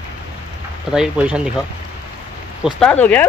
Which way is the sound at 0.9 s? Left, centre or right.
Centre.